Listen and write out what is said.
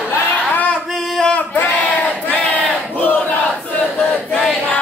I'll be a bad, bad Bulldog to the day.